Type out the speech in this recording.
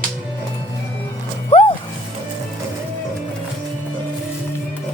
Woo!